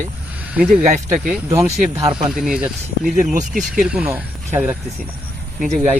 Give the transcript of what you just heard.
নিজের লাইফটাকে ধ্বংসের ধার প্রান্তে নিয়ে যাচ্ছি, নিজের মস্তিষ্কের কোনো খেয়াল রাখতেছি না, নিজের লাইফ।